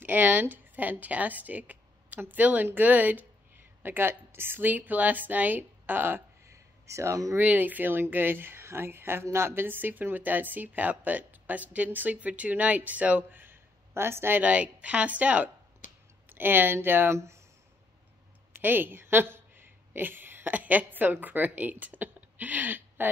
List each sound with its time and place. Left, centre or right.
0.0 s speech: right
3.8 s speech: right
6.5 s a sound: right
7.3 s speech: right
14.4 s speech: right
16.3 s speech: right
18.6 s a woman's voice: right